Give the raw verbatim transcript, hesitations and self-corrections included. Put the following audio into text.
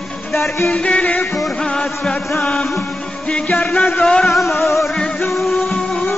در این دل پر حسرتم دیگر ندارم آرزو.